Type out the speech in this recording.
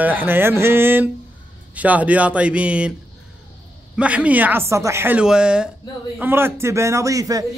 إحنا يمهن شاهدوا يا طيبين، محمية على السطح، حلوة مرتبة نظيفة.